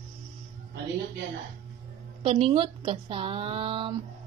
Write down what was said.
Paningot yan na. Paningot ka, Sam.